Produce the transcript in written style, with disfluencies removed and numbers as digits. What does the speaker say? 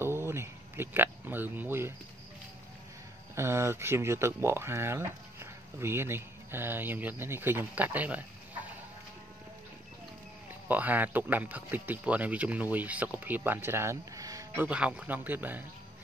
អូនេះភ្លេចកាត់មើលមួយខ្ញុំយកទៅបកហាលវានេះខ្ញុំយកនេះឃើញខ្ញុំកាត់ដែរបាទបកហាទុកដាំផឹកតិចតិចព្រោះនេះវាជំនួយសុខភាពបានច្រើនមើលប្រហោងក្នុងទៀតបាទ។